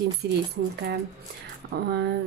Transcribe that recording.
Интересненькая.